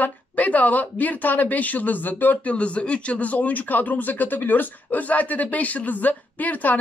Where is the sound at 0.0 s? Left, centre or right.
Left.